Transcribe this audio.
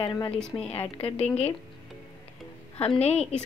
Caramel इसमें add कर देंगे। हमने इस